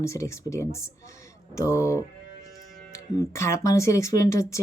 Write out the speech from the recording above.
মানুষের এক্সপিরিয়েন্স। তো খারাপ মানুষের এক্সপিরিয়েন্স হচ্ছে।